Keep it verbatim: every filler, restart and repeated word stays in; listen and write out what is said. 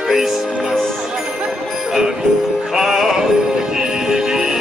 クリスマスある限り。